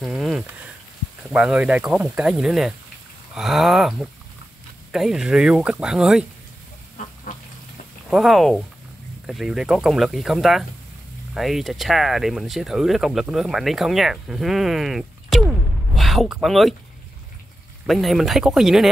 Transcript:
Các bạn ơi, đây có một cái gì nữa nè. À, một cái rìu các bạn ơi. Wow, cái rìu đây có công lực gì không ta? Hay cha cha, để mình sẽ thử cái công lực nó mạnh hay không nha. Wow các bạn ơi, bên này mình thấy có cái gì nữa nè.